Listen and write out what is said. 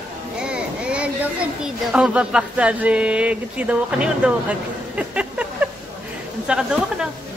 أنا ذوقتي ذوقتي. On va partager. قلت لي ذوقني وندوقك. انت غتذوقنا.